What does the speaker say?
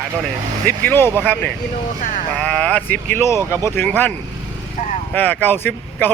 ตัวนี้10 กิโลป่ะครับเนี่ย กิโลค่ะ ปลา10 กิโลกับบ่ถึงพัน ค่ะ 90